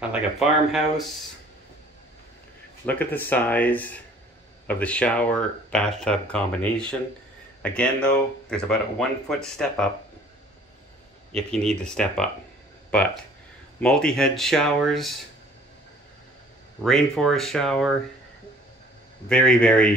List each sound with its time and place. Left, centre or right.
0.1 s speech: centre
2.8 s speech: centre
11.3 s speech: centre
16.8 s speech: centre
19.2 s speech: centre